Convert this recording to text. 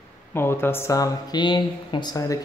Uma outra sala aqui, com saída aqui.